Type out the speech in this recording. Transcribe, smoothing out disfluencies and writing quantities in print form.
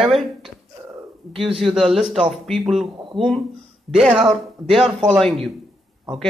Gives you the list of people whom they are following you. Okay.